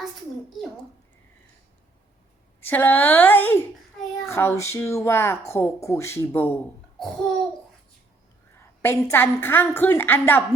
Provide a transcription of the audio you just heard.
อสูรอีเหรอ เฉลย ใครอ่ะ เขาชื่อว่าโคคุชิโบ โค เป็นจันทร์ข้างขึ้นอันดับ